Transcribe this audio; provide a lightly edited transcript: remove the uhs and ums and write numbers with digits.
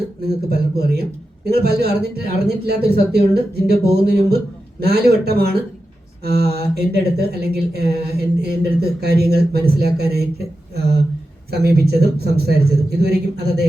നിങ്ങൾക്ക് പലർക്കും അറിയാം. നിങ്ങൾ പലരും അറിഞ്ഞിട്ടില്ലാത്തൊരു സത്യമുണ്ട്. ജിന്റോ പോകുന്നതിന് മുമ്പ് 4 വട്ടമാണ് എന്റെ അടുത്ത് അല്ലെങ്കിൽ എന്റെ അടുത്ത് കാര്യങ്ങൾ മനസ്സിലാക്കാനായിട്ട് സമീപിച്ചതും സംസാരിച്ചതും. ഇതുവരെയ്ക്കും അത് അദ്ദേഹം.